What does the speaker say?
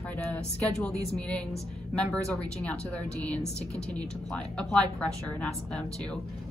Try to schedule these meetings. Members are reaching out to their deans to continue to apply pressure and ask them to